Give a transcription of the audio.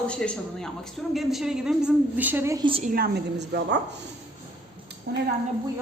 Alışveriş alanı yapmak istiyorum. Gelin dışarıya gidelim. Bizim dışarıya hiç ilgilenmediğimiz bir alan. O nedenle bu yıl